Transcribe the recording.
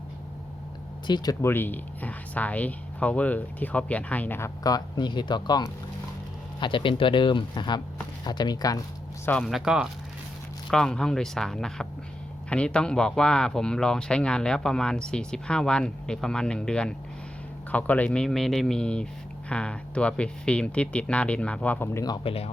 ที่จุดบุหรี่สาย power ที่เขาเปลี่ยนให้นะครับ ก็นี่คือตัวกล้อง อาจจะเป็นตัวเดิมนะครับ อาจจะมีการซ่อมแล้วก็ กล้องห้องโดยสารนะครับ อันนี้ต้องบอกว่าผมลองใช้งานแล้วประมาณ 45 วัน หรือประมาณ 1 เดือน เขาก็เลยไม่ได้มี ตัวฟิล์มที่ติดหน้าเลนส์มาเพราะว่าผมดึงออกไปแล้ว